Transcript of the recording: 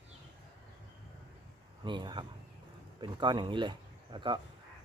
นี่นะครับ เป็นก้อนอย่างนี้เลย แล้วก็